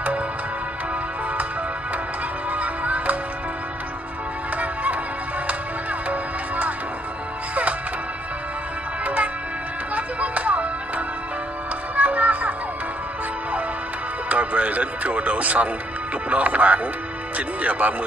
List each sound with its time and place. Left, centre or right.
2.5 s music: right
6.0 s music: right
9.0 s music: right
14.3 s music: right
16.3 s speech: right